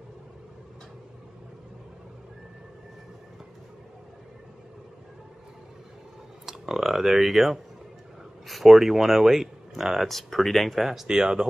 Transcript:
Well, there you go. 4108. That's pretty dang fast. The